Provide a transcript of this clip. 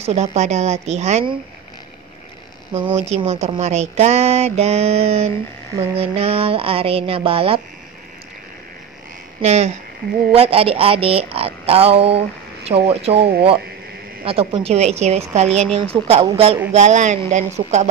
Sudah pada latihan menguji motor mereka dan mengenal arena balap. Nah, buat adik-adik atau cowok-cowok ataupun cewek-cewek sekalian yang suka ugal-ugalan dan suka